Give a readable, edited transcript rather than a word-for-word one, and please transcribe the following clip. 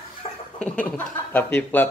Tapi plat.